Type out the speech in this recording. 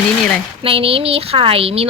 นี่มีอะไร ในนี้มีไข่มี